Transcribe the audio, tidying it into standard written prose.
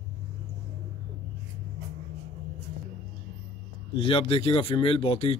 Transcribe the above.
ये आप देखिएगा फीमेल बहुत ही।